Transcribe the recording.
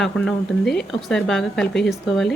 రాకుండా ఉంటుంది. ఒకసారి బాగా కలిపేసుకోవాలి.